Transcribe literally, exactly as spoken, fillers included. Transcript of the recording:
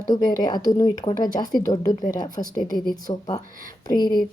ಅದು ಬೇರೆ, ಅದನ್ನು ಇಟ್ಕೊಂಡ್ರೆ ಜಾಸ್ತಿ ದೊಡ್ಡದು ಬೇರೆ ಫಸ್ಟ್ ಇದ್ದಿದ್ದು ಸೋಫಾ. ಪ್ರೀ.